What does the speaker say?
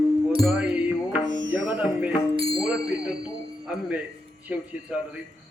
गोंधळा येई ओ जगदंबे, मूळ पीठ तू अंबे. शेवटी चालू.